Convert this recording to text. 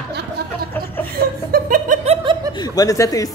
Mana satu?